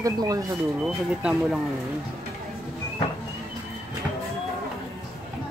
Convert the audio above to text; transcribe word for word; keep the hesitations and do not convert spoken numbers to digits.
Agad mo kasi sa dulo, sa gitna mo lang ano yun.